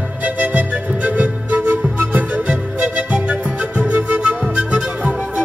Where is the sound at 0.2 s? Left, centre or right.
Right.